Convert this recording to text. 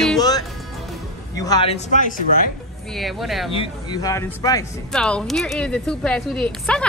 What? You hot and spicy, right? Yeah, whatever. You hot and spicy. So here is the 2 packs we did. Sometimes.